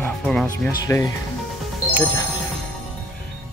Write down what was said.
4 miles from yesterday. Good job.